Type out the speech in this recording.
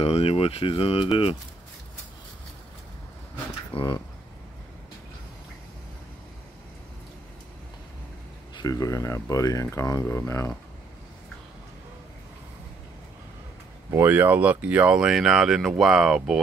Telling you what she's gonna do. Look. She's looking at Buddy and Congo now. Boy, y'all lucky y'all ain't out in the wild, boy.